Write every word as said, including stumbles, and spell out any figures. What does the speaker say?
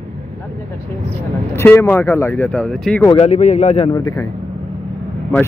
लग जाएगा छः महीने का लग जाएगा। छः माह का लग जाता है। ठीक हो गया अली भाई, अगला जानवर दिखाएं।